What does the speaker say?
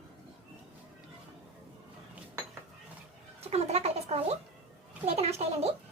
చక్క ముద్దలా కలిపేసుకోవాలి. ఇదైతే నా స్టైల్ అండి.